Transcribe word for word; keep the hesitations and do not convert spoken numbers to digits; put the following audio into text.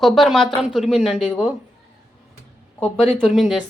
కొబ్బరి మాత్రం తురిమిందండి. ఇదిగో కొబ్బరి తురిమింది.